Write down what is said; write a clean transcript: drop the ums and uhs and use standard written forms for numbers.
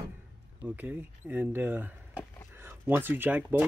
Okay, and once you jackbolt